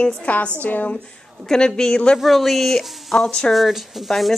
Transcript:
Costume going to be liberally altered by Miss.